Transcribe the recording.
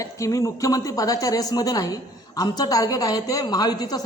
की मी मुख्यमंत्री पदाच्या रेसमध्ये नाही, आमचं टार्गेट आहे ते महायुतीचं.